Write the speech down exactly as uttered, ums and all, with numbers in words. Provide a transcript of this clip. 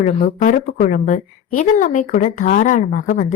குழம்பு, பருப்பு குழம்பு இதெல்லாமே கூட தாராளமாக வந்து.